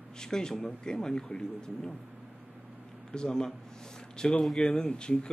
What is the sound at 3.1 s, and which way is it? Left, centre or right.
A man's voice, centre.